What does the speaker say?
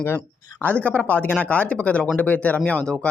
அதுக்கப்புறம் பார்த்தீங்கன்னா கார்த்தி பக்கத்தில் கொண்டு போய் ரம்யா வந்து உட்கார.